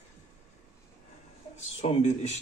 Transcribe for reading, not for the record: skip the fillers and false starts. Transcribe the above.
Son bir iş.